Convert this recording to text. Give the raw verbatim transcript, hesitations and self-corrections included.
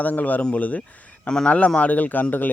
மாதங்கள் வரும் பொழுது நம்ம நல்ல மாடுகள் கன்றுகள்.